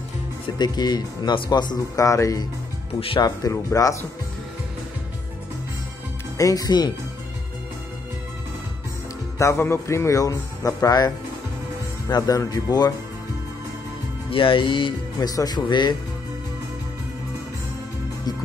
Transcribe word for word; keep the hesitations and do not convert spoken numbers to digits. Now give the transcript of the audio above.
Você tem que ir nas costas do cara e puxar pelo braço. Enfim, tava meu primo e eu na praia, nadando de boa. E aí começou a chover. E